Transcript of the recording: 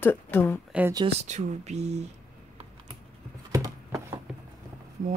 The edges to be more.